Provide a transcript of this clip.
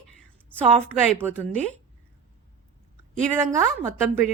సాఫ్ట్గా అయిపోతుంది. ఈ విధంగా మొత్తం పిండి.